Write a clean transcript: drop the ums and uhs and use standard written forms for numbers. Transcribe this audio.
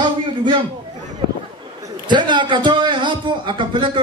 Huyo ndugu yangu tena akatoe hapo akapeleka.